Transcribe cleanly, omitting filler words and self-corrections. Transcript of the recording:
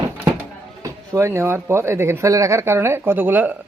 শোয়াই নেওয়ার পর এই দেখেন ফেলে রাখার কারণে কতগুলো।